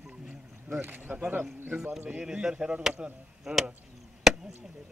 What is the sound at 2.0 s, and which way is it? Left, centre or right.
Speech, centre.